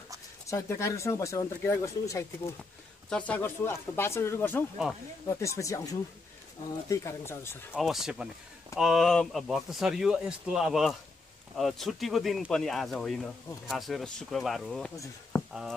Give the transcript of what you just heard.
साहित्यकारहरूसँग बसेर अन्तर्क्रिया गर्छौँ, साहित्यको चर्चा गर्छौँ, आफ्नो वाचनहरू गर्छौँ र त्यसपछि आउँछौँ। त्यही कार्यक्रम छ आज सर। अवश्य पनि। भक्त सर, यो यस्तो अब छुट्टीको दिन पनि आज होइन, खास गरेर शुक्रबार हो।